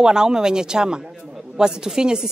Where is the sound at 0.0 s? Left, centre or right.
Centre.